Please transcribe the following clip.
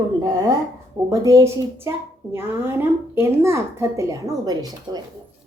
കൊണ്ട് ഉപദേശിച്ച ജ്ഞാനം എന്ന അർത്ഥത്തിലാണ് ഉപനിഷത്ത് വരുന്നത്.